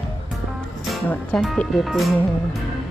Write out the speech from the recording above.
Nampak cantik dia punya.